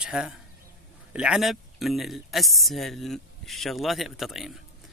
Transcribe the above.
العنب من الأسهل الشغلات بالتطعيم.